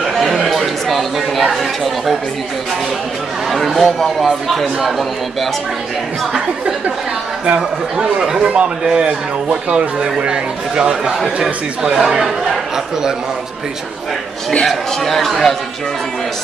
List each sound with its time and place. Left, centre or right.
0.0 s a sound: centre
0.5 s chatter: centre
3.4 s speech: centre
4.7 s speech: centre
7.4 s speech: right
14.7 s speech: centre